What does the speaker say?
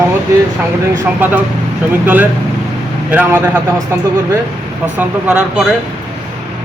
সভাপতি, সাংগঠনিক সম্পাদক শ্রমিক দলের, এরা আমাদের হাতে হস্তান্তর করবে। হস্তান্তর করার পরে।